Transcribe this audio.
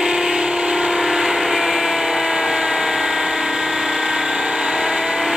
(no speech)